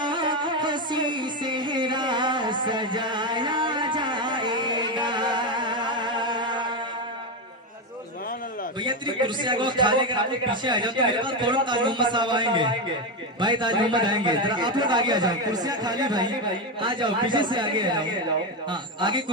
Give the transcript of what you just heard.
हसी सेहरा सजाया जाएगा। भैया तेरी कुर्सी को खाली अगर आप लोग पीछे आ जाओ तो मेरे पास फौरन ताज मोहम्मद साहब आएंगे, भाई ताज मोहम्मद आएंगे। जरा आप लोग आगे आ जाओ, कुर्सियां खाली भाई, आ जाओ पीछे से आगे आ जाओ। हाँ आगे।